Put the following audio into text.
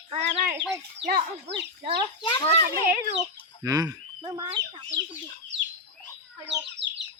ไม่ ไม่ แล้ว ทำให้ดู มือไม้จับมัน คอยดู